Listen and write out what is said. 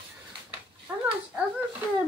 Ama adı.